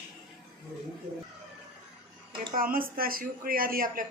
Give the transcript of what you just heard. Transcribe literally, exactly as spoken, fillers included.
हे पहा, मस्त अशी उकळी आली आपल्या.